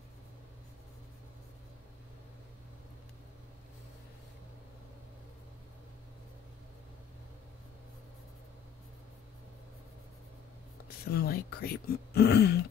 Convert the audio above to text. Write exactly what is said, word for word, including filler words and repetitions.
Some like crepe.